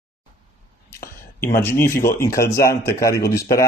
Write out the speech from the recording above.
Immaginifico, incalzante, carico di speranza.